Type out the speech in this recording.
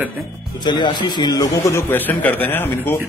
करते हैं। तो चलिए आशीष, इन लोगों को जो क्वेश्चन करते हैं हम इनको।